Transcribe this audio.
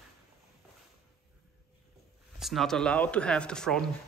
It's not allowed to have the front